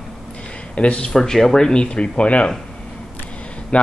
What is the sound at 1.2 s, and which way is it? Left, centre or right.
Speech, centre.